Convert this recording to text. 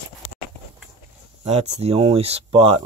That's the only spot